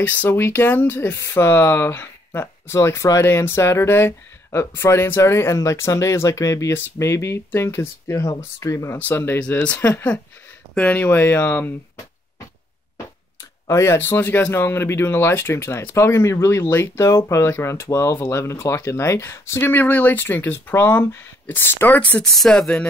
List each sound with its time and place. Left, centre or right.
0.0 s speech: left
1.1 s speech: left
9.4 s speech: centre
9.8 s speech: left
10.7 s speech: centre
11.1 s speech: left
13.7 s speech: left
22.2 s speech: centre